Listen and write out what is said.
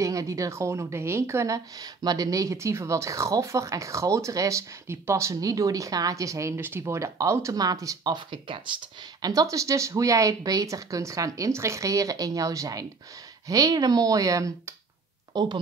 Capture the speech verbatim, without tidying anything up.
Dingen die er gewoon nog doorheen kunnen. Maar de negatieve wat groffer en groter is, die passen niet door die gaatjes heen. Dus die worden automatisch afgeketst. En dat is dus hoe jij het beter kunt gaan integreren in jouw zijn. Hele mooie open.